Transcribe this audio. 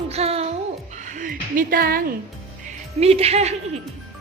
เขา มีตังค์ มีตังค์